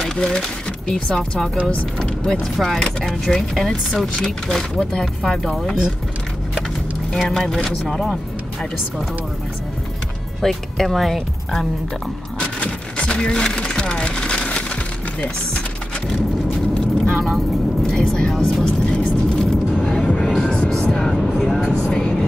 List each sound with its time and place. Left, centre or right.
0.0 s speech: centre
7.2 s speech: centre
10.4 s speech: centre
12.5 s a sound: left
17.1 s vehicle: centre
17.9 s music: centre
20.9 s vehicle: centre